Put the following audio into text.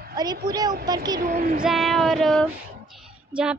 और ये पूरे ऊपर के रूम्स हैं और जहाँ।